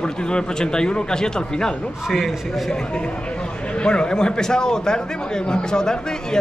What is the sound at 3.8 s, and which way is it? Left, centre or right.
A man's voice, left.